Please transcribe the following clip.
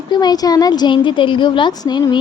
To my channel Jayanthi Telugu vlogs. నేను మీ